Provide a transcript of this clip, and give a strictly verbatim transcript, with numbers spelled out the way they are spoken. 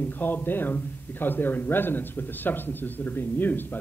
Called down because they are in resonance with the substances that are being used by